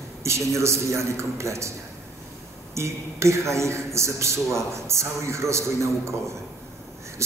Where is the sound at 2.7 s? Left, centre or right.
Right.